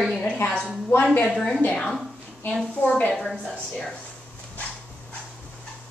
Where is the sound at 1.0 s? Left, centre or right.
Left.